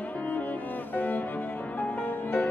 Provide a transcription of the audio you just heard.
(no speech)